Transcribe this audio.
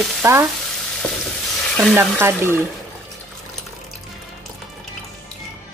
Kita rendam tadi.